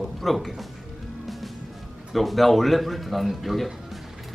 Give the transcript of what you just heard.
뿌려볼게. 내가 원래 뿌릴 때 나는 여기.